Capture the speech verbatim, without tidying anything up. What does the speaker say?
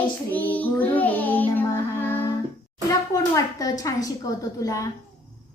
श्री गुरुवे नमः. तुला कोण वाटतं छान शिकवतो तुला?